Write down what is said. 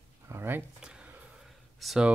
All right. So